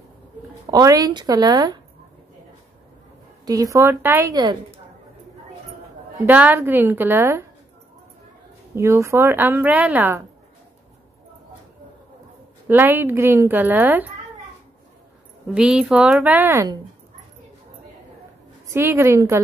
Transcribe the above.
Orange color, T for tiger. Dark green color, U for umbrella. Light green color, V for van. Sea green color.